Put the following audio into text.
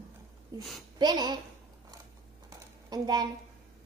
You spin it, and then